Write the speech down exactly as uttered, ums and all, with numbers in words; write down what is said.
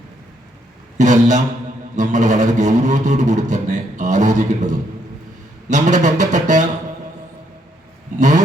ഇതെല്ലാം നമ്മൾ വളരെ ഗൗരവത്തോടു കൂടി തന്നെ ആലോചിക്കേണ്ടതും നമ്മുടെ ബന്ധപ്പെട്ട.